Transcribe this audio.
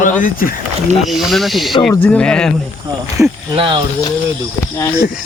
দিচ্ছি। অরিজিনাল। না, অরিজিনাল ওই দুটো।